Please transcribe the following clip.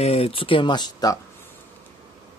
つけました。